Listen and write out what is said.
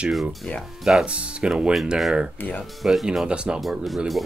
Yeah. That's gonna win there. Yeah. But you know, that's not really what